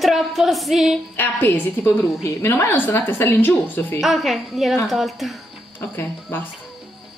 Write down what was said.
Troppo sì. È appesi, tipo i bruchi. Meno male non sono andate a stelle in giù, Sofì. Ok, gliel'ho tolto. Ok, basta.